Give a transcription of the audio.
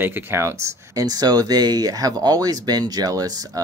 Fake accounts. And so they have always been jealous.